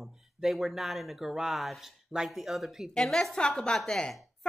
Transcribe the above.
They were not in a garage like the other people. And let's talk about that.